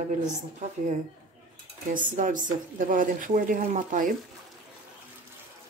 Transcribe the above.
بين الزنقة فيها كاين الصداع بزاف. دابا غادي نخوي عليها الماء طايب.